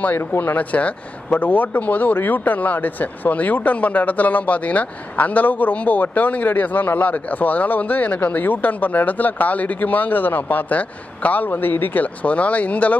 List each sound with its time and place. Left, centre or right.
0.4 s speech: left